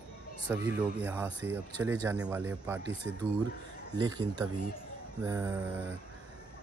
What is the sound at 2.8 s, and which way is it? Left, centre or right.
Speech, right.